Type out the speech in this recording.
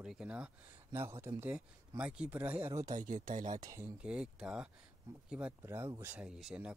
Kuri kena na hoa time te maiki para he aro tai ke tai la theng ke ekta kiba para gusai dise na.